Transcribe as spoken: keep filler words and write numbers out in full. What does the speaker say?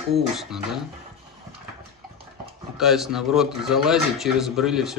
Вкусно, да? У Тайсона в рот залазит, через брыли все.